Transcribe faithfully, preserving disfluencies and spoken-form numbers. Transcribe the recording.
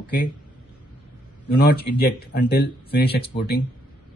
Okay. Do not eject until finish exporting.